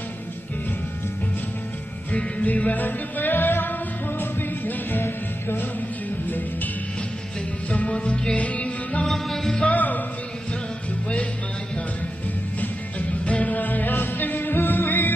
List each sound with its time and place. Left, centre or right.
2.1 s music: left
7.7 s music: left
9.0 s music: centre
9.6 s music: left
12.5 s music: left